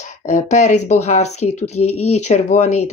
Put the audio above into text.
Перець болгарський, тут є і червоний, і